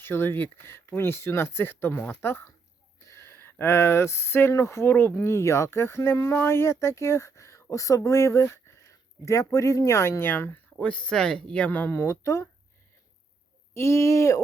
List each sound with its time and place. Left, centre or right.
0.0 s speech: left
10.8 s speech: centre
11.7 s speech: left
13.7 s speech: left